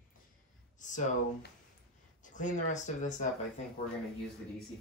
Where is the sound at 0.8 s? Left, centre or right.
Left.